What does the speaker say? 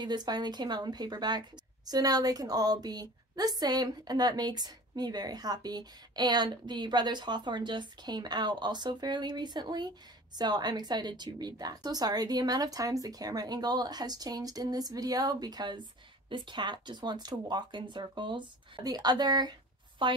This finally came out in paperback, so now they can all be the same, and that makes me very happy. And the Brothers Hawthorne just came out also fairly recently, so I'm excited to read that. So sorry, the amount of times the camera angle has changed in this video because this cat just wants to walk in circles. The other